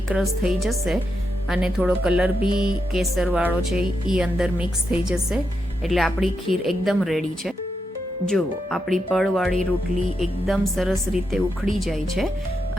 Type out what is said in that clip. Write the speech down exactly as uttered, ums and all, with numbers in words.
રસ થઈ જશે અને થોડો કલર બી કેસરવાળો છે એ અંદર મિક્સ થઈ જશે, એટલે આપણી ખીર એકદમ રેડી છે. જુઓ, આપણી પળવાળી રોટલી એકદમ સરસ રીતે ઉખડી જાય છે.